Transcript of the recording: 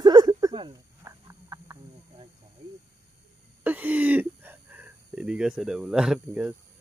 Ini guys, ada ular guys.